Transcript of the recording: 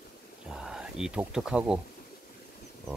자, 이 독특하고